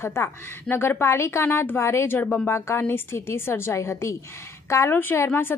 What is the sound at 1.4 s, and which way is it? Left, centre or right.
A woman's voice, left.